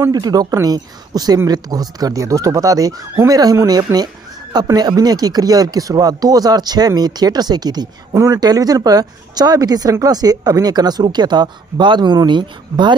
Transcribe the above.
On duty doctor ने उसे मृत घोषित कर दिया। दोस्तों बता दें, हुमैरा हेमू ने अपने अभिनय की करियर की शुरुआत 2006 में थिएटर से की थी। उन्होंने टेलीविजन पर चाय बीती श्रृंखला से अभिनय करना शुरू किया था। बाद में उन्होंने भारी।